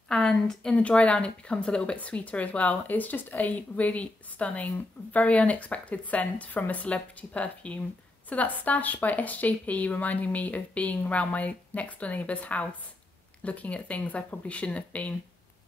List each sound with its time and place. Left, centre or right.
0.1 s speech: centre